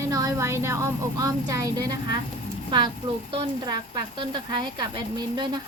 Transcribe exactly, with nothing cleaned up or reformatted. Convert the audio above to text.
น้อยๆไว้ในอ้อมอกอ้อมใจด้วยนะคะ ฝากปลูกต้นรักปักต้นตะไคร้ให้กับแอดมินด้วยนะคะ